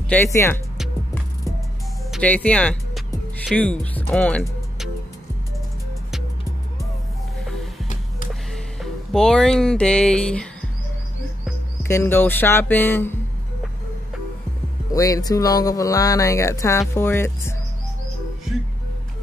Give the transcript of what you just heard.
Jason. Jason. Shoes on. Boring day. Couldn't go shopping. Waiting too long of a line. I ain't got time for it.